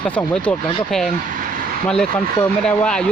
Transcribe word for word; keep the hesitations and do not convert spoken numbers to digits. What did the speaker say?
จะส่งไปตรวจมันก็แพง มันเลย confirm ไม่ได้ว่าอายุ